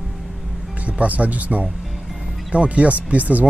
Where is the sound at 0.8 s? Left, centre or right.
Right.